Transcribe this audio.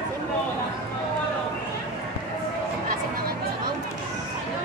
Asin ng ano sabaw.